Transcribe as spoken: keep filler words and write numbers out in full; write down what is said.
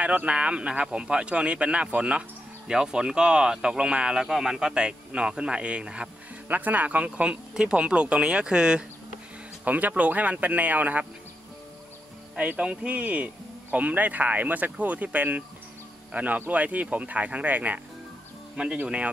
รดน้ำนะครับผมเพราะช่วงนี้เป็นหน้าฝนเนาะเดี๋ยวฝนก็ตกลงมาแล้วก็มันก็แตกหน่อขึ้นมาเองนะครับลักษณะของที่ผมปลูกตรงนี้ก็คือ ผมจะปลูกให้มันเป็นแนวนะครับ ไอ้ตรงที่ผมได้ถ่ายเมื่อสักครู่ที่เป็น หน่อกล้วยที่ผมถ่ายครั้งแรกเนี่ย มันจะอยู่แนว